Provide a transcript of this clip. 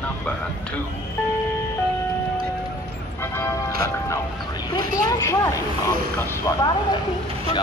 Number 2 Lucknow railway station में आपका स्वागत है।